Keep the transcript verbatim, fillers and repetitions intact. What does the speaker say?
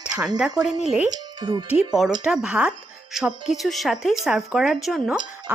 ঠান্ডা করে নিলেই রুটি, পরোটা, ভাত সব কিছুর সাথেই সার্ভ করার জন্য।